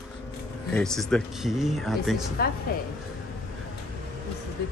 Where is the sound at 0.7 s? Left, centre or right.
Centre.